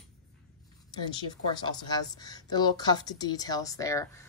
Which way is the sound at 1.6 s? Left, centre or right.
Centre.